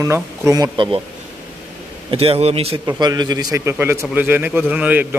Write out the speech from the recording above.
ক্ৰোমত পাব। এতিয়া আহোঁ আমি ছাইড প্ৰফাইললৈ। যদি ছাইড প্ৰফাইলত চাবলৈ যাওঁ, এনেকুৱা ধৰণৰ একদম।